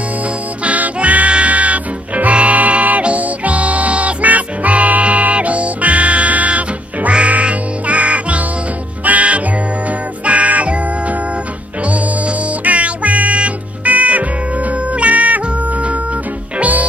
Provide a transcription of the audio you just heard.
Can't last. Hurry, Christmas, hurry fast. Want a plane that loops the loop. Me, I want a hula hoop.